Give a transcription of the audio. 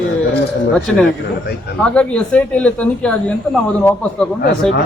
ರಚನೆ ಆಗಿದೆ. ಹಾಗಾಗಿ SITಯಲ್ಲಿ ತನಿಖೆ ಆಗಲಿ ಅಂತ ನಾವು ಅದನ್ನು ವಾಪಸ್ ತಗೊಂಡು SIT.